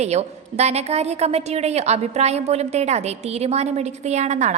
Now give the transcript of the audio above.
ധനകാര്യ കമ്മിറ്റിയുടെയോ അഭിപ്രായം പോലും തേടാതെ തീരുമാനമെടുക്കുകയാണെന്നാണ്.